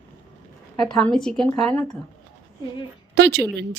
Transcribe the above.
আর ঠাম্মি চিকেন খায় না তো? তো চলুন।